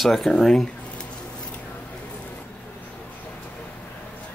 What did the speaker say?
Second ring.